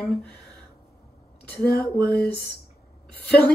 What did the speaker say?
To that was filling.